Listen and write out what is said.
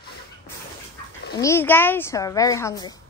And these guys are very hungry.